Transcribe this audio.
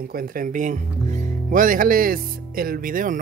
Encuentren bien. Voy a dejarles el video, ¿no?